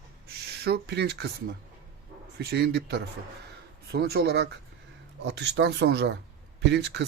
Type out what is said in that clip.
Şu pirinç kısmı. Fişeğin dip tarafı. Sonuç olarak atıştan sonra pirinç kısmı.